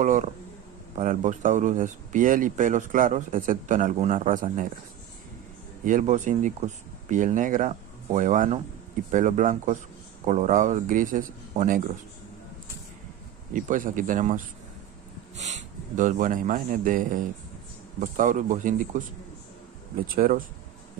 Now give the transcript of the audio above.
Color para el Bos Taurus es piel y pelos claros, excepto en algunas razas negras. Y el Bos Indicus, piel negra o ébano y pelos blancos, colorados, grises o negros. Y pues aquí tenemos dos buenas imágenes de Bos Taurus, Bos Indicus, lecheros.